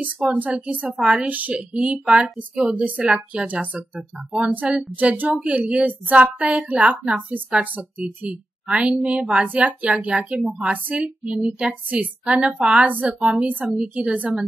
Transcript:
इस कौंसल की सिफारिश ही पर इसके ओहदे से अलग किया जा सकता था। कौंसल जजों के लिए ज़ाब्ता अखलाक नाफिज कर सकती थी। आइन में वाज़ेह किया गया कि मुहासिल यानी टैक्सेस का नफाज कौमी असम्बली की रजामंदी।